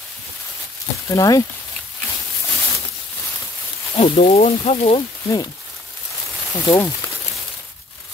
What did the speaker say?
ไปไหน โอ้โดนครับผมนี่ ท่านผู้ชม